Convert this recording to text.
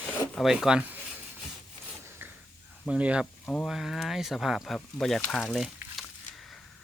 เอาไว้ก่อน เบิ่งดีครับโอ้ยสภาพครับบ่อยากพากเลย